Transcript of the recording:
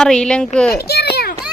അറിയില്ല എനിക്ക്.